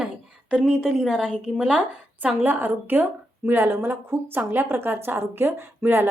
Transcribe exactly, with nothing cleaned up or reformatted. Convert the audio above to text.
आहे. तर मी इथं लिहिणार आहे की मला चांगलं आरोग्य मिळालं, मला खूप चांगल्या प्रकारचं आरोग्य मिळालं.